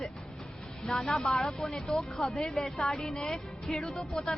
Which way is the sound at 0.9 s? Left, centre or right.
Centre.